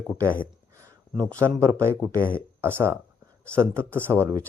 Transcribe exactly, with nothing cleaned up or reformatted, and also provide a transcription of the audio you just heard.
कुठे आहेत? नुकसान भरपाई कुठे आहे? असा संतप्त सवाल विचारला.